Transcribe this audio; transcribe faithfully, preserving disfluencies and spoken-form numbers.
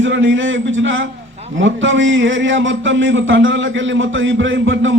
నేనే ఇప్పించిన. మొత్తం ఈ ఏరియా మొత్తం మీకు తండలకి వెళ్ళి మొత్తం ఇబ్రహీంపట్నం.